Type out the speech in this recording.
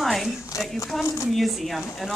That you come to the museum and